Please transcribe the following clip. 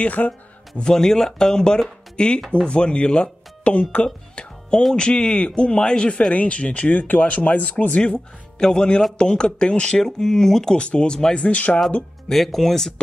Mirra, Vanilla Âmbar e o Vanilla Tonka, onde o mais diferente, gente, que eu acho mais exclusivo, é o Vanilla Tonka. Tem um cheiro muito gostoso, mais nichado, né, com esse